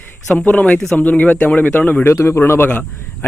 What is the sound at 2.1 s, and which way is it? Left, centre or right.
A man's voice, left.